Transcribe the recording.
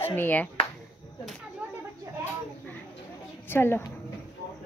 नहीं है। चलो।